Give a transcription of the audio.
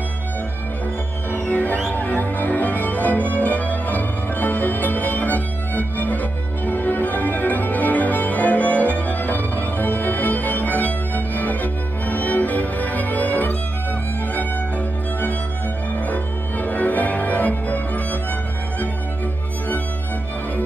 (no speech)